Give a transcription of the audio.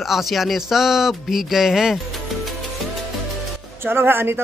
आसियाने सब भीग गए हैं। चलो भाई अनीता।